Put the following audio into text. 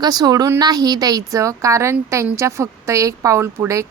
सोडून नाही द्यायचं, कारण त्यांच्या फक्त एक पाऊल पुढे.